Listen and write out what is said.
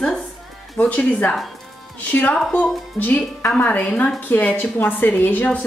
Vou utilizar xarope de amarena, que é tipo uma cereja, ou se